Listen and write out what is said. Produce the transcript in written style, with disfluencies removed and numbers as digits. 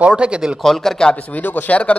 के दिल खोल करके आप इस वीडियो को शेयर कर।